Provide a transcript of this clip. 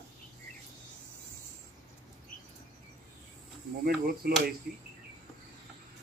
Movement बहुत slow है इसकी।